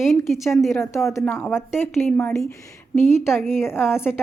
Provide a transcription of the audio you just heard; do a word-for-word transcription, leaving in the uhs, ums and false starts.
ಏನು ಕಿಚನ್ದಿರುತ್ತೋ ಅದನ್ನು ಅವತ್ತೇ ಕ್ಲೀನ್ ಮಾಡಿ ನೀಟಾಗಿ ಸೆಟಪ್.